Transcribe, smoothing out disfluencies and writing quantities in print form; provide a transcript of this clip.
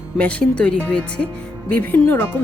Machine তৈরি হয়েছে বিভিন্ন রকম।